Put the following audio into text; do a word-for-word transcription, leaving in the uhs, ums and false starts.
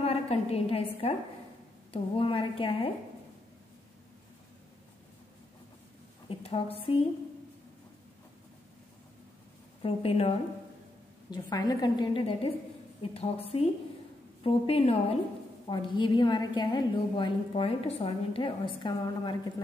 हमारा कंटेंट है इसका, तो वो हमारा क्या है, इथॉक्सी प्रोपेनॉल। जो फाइनल कंटेंट है that is ethoxy propanol, और ये भी हमारा क्या है, low boiling point solvent है, और इसका अमाउंट हमारा कितना।